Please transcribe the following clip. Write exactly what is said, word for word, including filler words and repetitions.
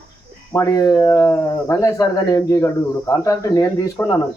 మరి రంగయ్య సార్ కానీ ఏం చేయగలడు? ఇప్పుడు కాంట్రాక్ట్ నేను తీసుకున్నాను.